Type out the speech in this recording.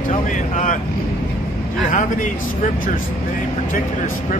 Tell me, do you have any scriptures, any particular scriptures?